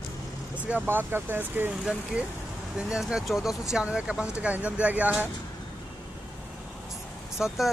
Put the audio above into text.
उसके बाद बात करते हैं इसके इंजन की। तो इंजन इसमें 1496 कैपेसिटी का इंजन दिया गया है। 70।